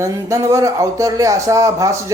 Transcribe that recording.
नंदनवर अवतरले असा भास.